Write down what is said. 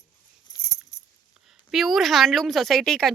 Pure handloom society.